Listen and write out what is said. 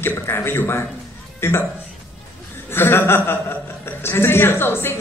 เก็บอาการไม่อยู่มากปิ๊งแบบ ใช้สักที พยายามส่งซิก